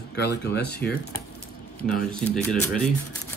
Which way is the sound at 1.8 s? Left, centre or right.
Centre.